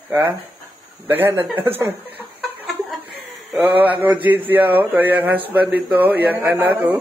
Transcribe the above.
Ha? Daghan na. Oo, ako jeans siya, oh. To yung husband dito, yung anak, oh.